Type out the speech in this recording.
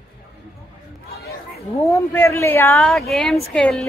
घूम फिर लिया, गेम्स खेल।